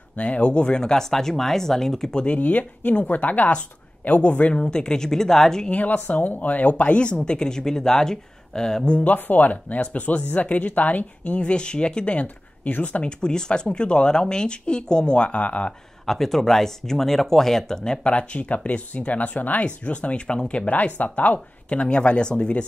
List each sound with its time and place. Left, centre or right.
0.1 s speech: left; by 2.2 s centre
2.2 s speech: left
4.6 s speech: centre
5.7 s speech: left; by 9.0 s centre
9.0 s speech: left
12.6 s speech: left
13.2 s speech: centre
16.1 s speech: centre
18.0 s speech: left
20.7 s speech: left